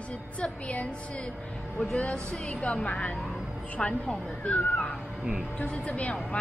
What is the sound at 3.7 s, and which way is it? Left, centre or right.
A woman's voice, left.